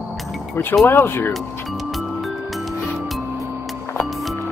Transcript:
Which allows you.